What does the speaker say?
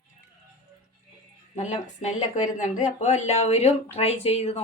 നല്ല സ്മെല്ലൊക്കെ വരുന്നുണ്ട്. അപ്പോൾ എല്ലാവരും ട്രൈ ചെയ്ത്.